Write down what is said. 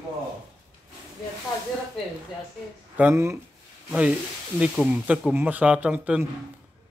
Kan hei nikum te kum hmasa atang ten.